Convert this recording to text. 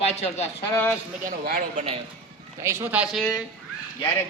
પાછળ તો આ સરસ મજાનો વાડો બનાવ્યો. તો એ શું થશે? જ્યારે